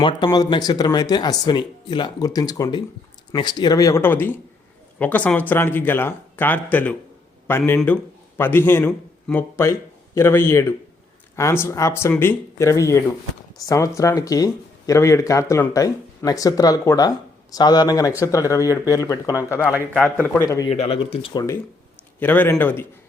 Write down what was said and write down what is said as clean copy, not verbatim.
మొట్టమొదటి నక్షత్రం అయితే అశ్విని, ఇలా గుర్తుంచుకోండి. నెక్స్ట్ 21వది, ఒక సంవత్సరానికి గల కార్తెలు 12, 15, 30, 27. Answer option D 27. సంవత్సరానికి 27 కార్తెలు ఉంటాయి. నక్షత్రాలు కూడా సాధారణంగా నక్షత్రాలు 27 పేర్లు పెట్టుకున్నాం కదా, అలాగే కార్తెలు కూడా 27, అలా గుర్తుంచుకోండి. 22వది.